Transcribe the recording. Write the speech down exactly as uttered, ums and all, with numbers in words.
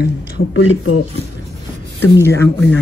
Hopefully po, tumila ang ulan.